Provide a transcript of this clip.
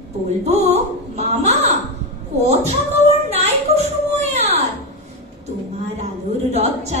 বলবো, মামা কথা কওয়ার নাই কো সময় আর, তোমার আলোর রথ।